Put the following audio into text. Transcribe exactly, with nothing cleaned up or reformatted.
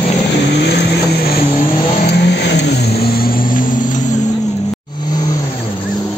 (no speech)